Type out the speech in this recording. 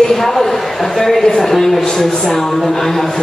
They have a very different language through sound than I have.